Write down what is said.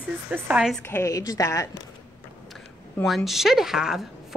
This is the size cage that one should have.